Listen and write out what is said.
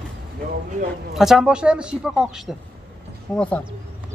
Qachon boshlaymiz shifer qoqishni? Bo'lmasam.